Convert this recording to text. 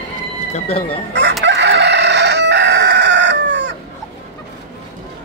Che bello.